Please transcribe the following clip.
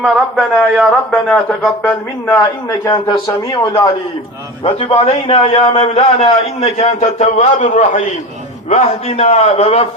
Rabbena ya Rabbena tekabbel minna inneke entes semi'ul alim. Ve tüb aleyna ya Mevlana inneke entet tevvabur rahim. Vehdina ve.